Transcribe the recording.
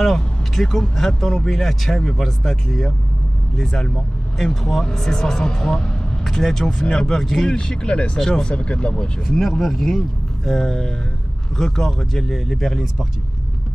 Alors قلت لكم هاد الطوموبيلات تامي برزطات ليا les Allemands M3 C63 قتلاتهم في النوربرغرينغ. كلشي كلا العسا. شوف. Je pense avec هاد la voiture. في النوربرغرينغ record ديال les berlines sportives.